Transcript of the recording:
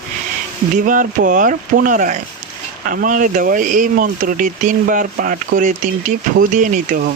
দিবার পর পুনরায় আমার দেওয়া এই মন্ত্রটি তিনবার পাঠ করে তিনটি ফু দিয়ে নিতে হবে।